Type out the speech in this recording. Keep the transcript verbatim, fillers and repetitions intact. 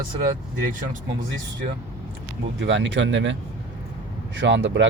Sıra direksiyonu tutmamızı istiyor. Bu güvenlik önlemi. Şu anda bırak.